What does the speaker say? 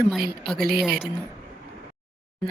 Mile അകലെയായിരുന്നു.